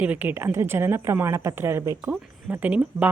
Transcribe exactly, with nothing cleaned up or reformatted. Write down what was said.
Certificate ಅಂದರೆ ಜನನ ಪ್ರಮಾಣ ಪತ್ರ ಇರಬೇಕು ಮತ್ತು ನಿಮ್ಮ.